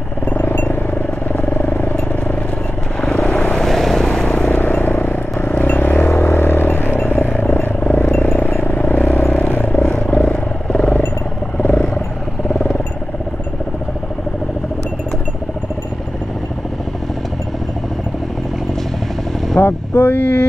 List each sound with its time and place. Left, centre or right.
0.3 s a sound: left
1.4 s vehicle: left
3.3 s vehicle: centre
3.6 s vehicle: centre
4.6 s vehicle: left
8.6 s vehicle: left
8.9 s vehicle: left
11.7 s wild animals: centre
19.6 s vehicle: left
20.0 s a sound: left